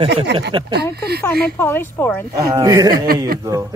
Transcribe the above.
I couldn't find my polysporin. There you go.